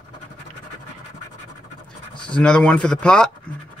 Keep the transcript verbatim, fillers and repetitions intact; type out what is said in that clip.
This is another one for the pot.